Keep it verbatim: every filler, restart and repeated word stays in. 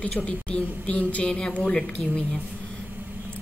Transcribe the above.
छोटी तीन तीन चेन है वो लटकी हुई हैं।